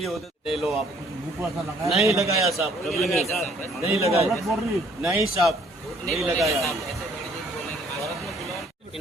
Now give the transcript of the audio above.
होते ले लो आप। नहीं लगाया साहब, कभी नहीं, नहीं लगाया। नहीं साहब, नहीं लगाया।